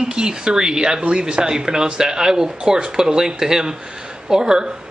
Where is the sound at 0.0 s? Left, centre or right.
Right.